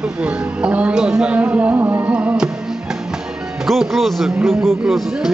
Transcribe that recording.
Go closer, go, go closer.